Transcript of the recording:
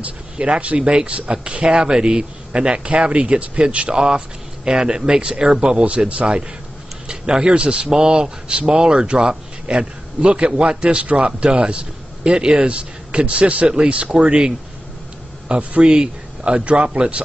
It actually makes a cavity, and that cavity gets pinched off, and it makes air bubbles inside. Now here's a smaller drop, and look at what this drop does. It is consistently squirting free droplets.